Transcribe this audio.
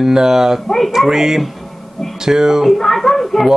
In 3, 2, 1.